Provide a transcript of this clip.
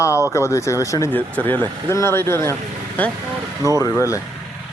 Okay, അത് വെച്ചേക്കാം. West Indian cherry അല്ലേ? ഇതെന്നാ റേറ്റ് വരുന്നത്? 100 രൂപ അല്ലേ?